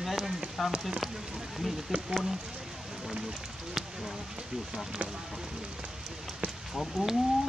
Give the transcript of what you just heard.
តាមទឹកនេះទឹកកូន បានយកគ្រួសារមក អូ។